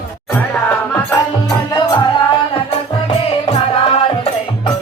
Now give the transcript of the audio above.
ప్రణామ కన్నులు వరాల నసగే 16 శక్తులు.